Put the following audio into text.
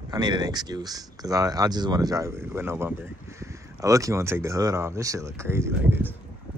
I need an excuse because I just want to drive it with no bumper. I look you want to take the hood off. This shit look crazy like this.